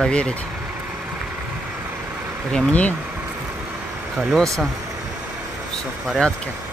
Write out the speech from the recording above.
Проверить ремни, колеса, все в порядке.